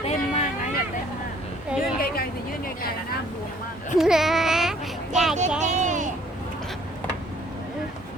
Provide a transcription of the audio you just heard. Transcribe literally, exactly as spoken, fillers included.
เต้นมากนะอย่าเต้นมาก ยื่นไกลๆสิยื่นไกลๆหน้าบวมมาก อยากแก้